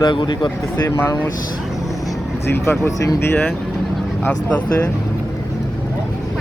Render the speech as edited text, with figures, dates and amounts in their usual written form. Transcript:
ঘোরাঘুরি করতেছে মানুষ, জিলফা কোচিং দিয়ে আসতেছে।